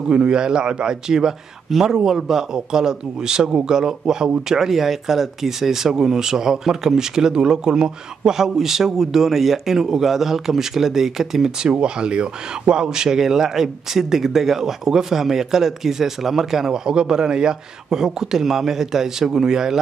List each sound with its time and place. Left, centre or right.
0.1 s speech: right
11.6 s speech: right
16.8 s speech: centre